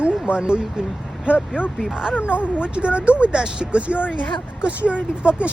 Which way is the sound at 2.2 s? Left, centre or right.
Right.